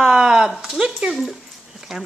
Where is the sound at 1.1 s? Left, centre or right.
Centre.